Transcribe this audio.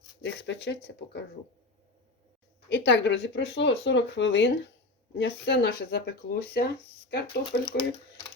Як спечеться, покажу. І так, друзі, пройшло 40 хвилин. М'ясце наше запеклося з картопелькою.